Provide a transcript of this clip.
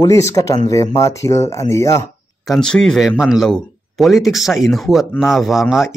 Police ka tan ve hma thil a ni a, kan chhui ve hman lo. Politics a inhuatna vanga.